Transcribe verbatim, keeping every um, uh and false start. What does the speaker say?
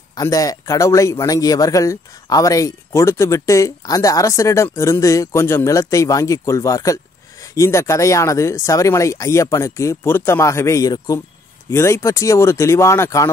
அந்த கடவுளை வணங்கியவர்கள் அவரை கொடுத்துவிட்டு அந்த அரசரிடம் இருந்து கொஞ்சம் நிலத்தை வாங்கிக் கொள்வார்கள். இந்த கதையானது சபரிமலை ஐயப்பனுக்கு பொருத்தமாகவே இருக்கும். இதை பற்றிய ஒரு தெளிவான காணொளி.